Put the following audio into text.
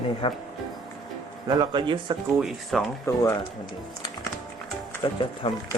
นี่ครับ แล้วเราก็ยึดสกรูอีก 2 ตัว ก็จะทำ